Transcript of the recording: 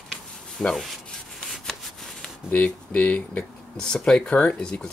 Now, the supply current is equal